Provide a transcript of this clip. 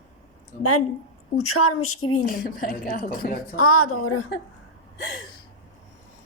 Ben uçarmış gibi indim. Ben kaldım. Kapıyı açsana. Aa, doğru.